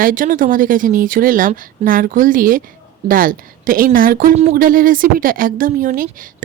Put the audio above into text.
তাই জন্য তোমাদের কাছে নিয়ে চলে এলাম নারকোল দিয়ে ডাল। তো এই নারকোল মুগ ডালের রেসিপিটা একদম ইউনিক। তো